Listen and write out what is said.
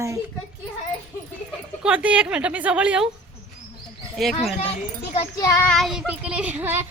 कोणते? एक मिनिट, मी जवळ येऊ, एक मिनिट. ती कच्ची आहे, ही पिकलेली आहे.